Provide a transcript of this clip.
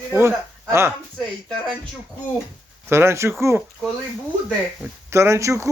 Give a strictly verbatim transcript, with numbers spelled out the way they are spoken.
О, Сережа, а нам цей Таранчуку, Таранчуку, коли буде, Таранчуку.